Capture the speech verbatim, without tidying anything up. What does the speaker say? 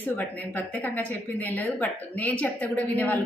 But నేను ప్రత్యేకంగా చెప్పింది ఏం లేదు. బట్ నేను చెప్తే కూడా వినేవాళ్ళు.